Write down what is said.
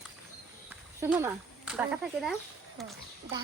শোনো না, ঢাকা থাকি না?